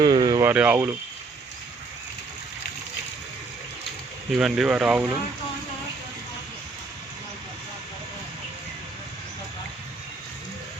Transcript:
వారి ఆవులు ఇవండి, వారి ఆవులు.